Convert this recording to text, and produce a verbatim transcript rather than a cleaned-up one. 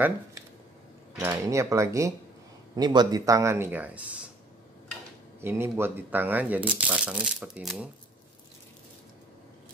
Nah, ini apalagi? Ini buat di tangan nih guys. Ini buat di tangan, jadi pasangnya seperti ini.